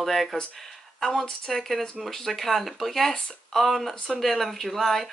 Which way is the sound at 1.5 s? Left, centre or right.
Centre.